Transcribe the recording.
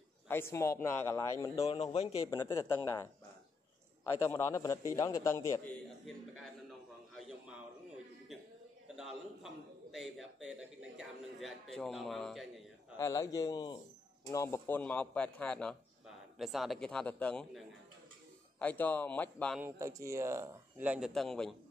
ហើយស្មបនៅកន្លែងមណ្ឌលនោះវិញគេពិនិត្យទៅតឹងដែរ បាទ ហើយទៅម្ដងនេះពិនិត្យពីរដងទៅតឹងទៀត គេអត់ហ៊ានបង្កើតនៅក្នុងផងឲ្យខ្ញុំមកហ្នឹងទៅដល់ហ្នឹងខំទេប្រាប់ពេទ្យឲ្យគេនៅចាំនឹងស្រេចពេលដល់មកចេញហើយ ហើយឥឡូវយើងនាំប្រពន្ធមកពេទ្យខេត្តណោះ បាទ ដោយសារតែគេថាទៅតឹង ហ្នឹងហើយ ហើយតមិនបានទៅជាលែងទៅតឹងវិញ?